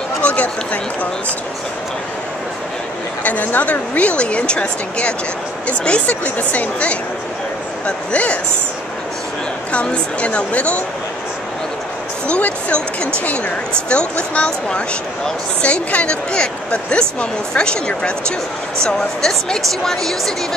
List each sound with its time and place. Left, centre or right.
0.2 s a sound: left
3.3 s a woman's voice: left
9.7 s a woman's voice: left
12.3 s a woman's voice: left; by 20.3 s centre